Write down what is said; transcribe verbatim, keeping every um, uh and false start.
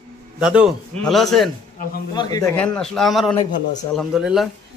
দাদু ভালো আছেন? আলহামদুলিল্লাহ। দেখেন আসলে আমার অনেক ভালো আছে আলহামদুলিল্লাহ।